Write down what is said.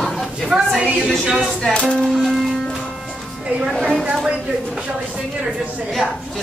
If you're singing in the show, stand up. Okay, you want to turn it that way? Shall we sing it or just sing it? Yeah.